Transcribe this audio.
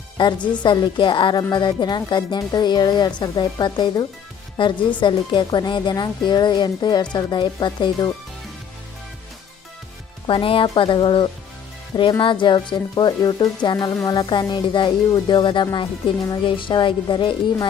ಅರ್ಜಿ ಸಲ್ಲಿಕೆ ಆರಂಭದ ದಿನಾಂಕ 18-7-2025. ಅರ್ಜಿ ಸಲ್ಲಿಕೆ ಕೊನೆಯ ದಿನಾಂಕ 7-8-2025. ಕೊನೆಯ ಪದಗಳು. ಪ್ರೇಮ jobs info YouTube channel ಮೂಲಕ ನೀಡಿದ ಈ ಉದ್ಯೋಗದ ಮಾಹಿತಿ ನಿಮಗೆ ಇಷ್ಟವಾಗಿದ್ದರೆ ಈ.